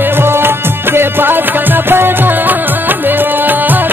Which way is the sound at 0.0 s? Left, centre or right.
Right.